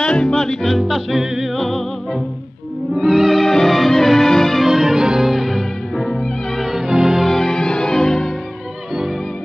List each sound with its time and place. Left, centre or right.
0.0 s music: left
0.3 s music: centre
0.7 s music: centre
4.6 s music: centre
5.3 s music: centre
6.7 s music: centre
7.2 s music: centre